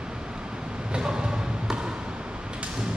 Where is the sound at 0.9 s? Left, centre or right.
Centre.